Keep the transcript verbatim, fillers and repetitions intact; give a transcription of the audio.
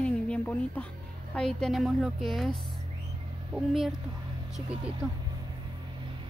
Miren, bien bonita. Ahí tenemos lo que es un mirto chiquitito.